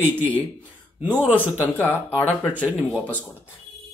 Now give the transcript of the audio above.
ರೀತಿ 100 ವರ್ಷದ ತನಕ ಅಡಾಪ್ಟೆಡ್ ಚೈಲ್ಡ್ ನಿಮ್ಗೆ ವಾಪಸ್ ಕೊಡುತ್ತೆ.